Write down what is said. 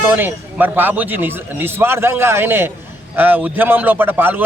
మరి బాబూజీ నిస్వార్థంగా ఆయనే ఉద్యమంలో పాల్గొ.